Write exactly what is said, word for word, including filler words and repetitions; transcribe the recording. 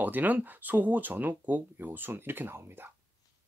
어디는 소호, 전후, 곡, 요순 이렇게 나옵니다.